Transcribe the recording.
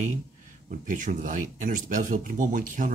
When Patron of the Valiant enters the battlefield, put a 1/1 counter.